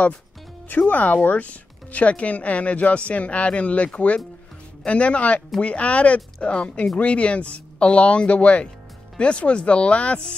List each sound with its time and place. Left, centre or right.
0.7 s speech: left